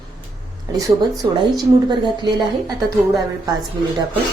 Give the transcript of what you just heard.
आणि सोबत सोडाही चिमूटभर घातलेला आहे. आता थोडा वेळ 5 मिनिट आपण.